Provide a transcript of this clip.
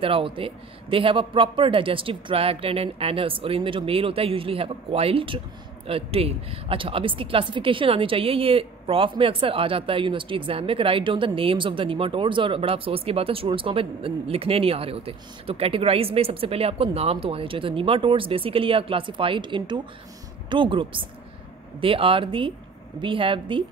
तरह होते हैं। They have a proper digestive tract and an anus, और इनमें जो मेल होता है usually have a coiled tail. अच्छा, अब इसकी क्लासिफिकेशन आनी चाहिए, ये प्रॉफ में अक्सर आ जाता है यूनिवर्सिटी एग्जाम में कि write down the names of the nematodes, और बड़ा अफसोस की बात है स्टूडेंट्स को वहाँ पे लिखने नहीं आ रहे होते। तो कैटेगराइज में सबसे पहले आपको नाम तो आने चाहिए। तो nematodes basically are classified into two groups. They are the, we have the